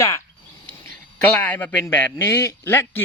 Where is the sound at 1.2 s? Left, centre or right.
Centre.